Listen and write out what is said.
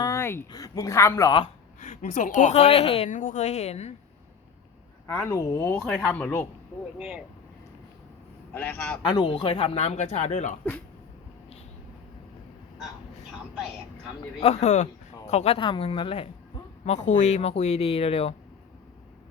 มึงทำเหรอ มึงส่งออก กูเคย ปะเนี่ย เห็น กูเคยเห็น ฮะหนูเคยทำเหรอลูก พี่อะไรครับ อ่ะหนูเคยทำน้ำกัญชาด้วยเหรอ อ้าวถามแปลก ทำดิพี่ เออ เขาก็ทำกันนั่นแหละ มาคุย มาคุยดีเร็วๆ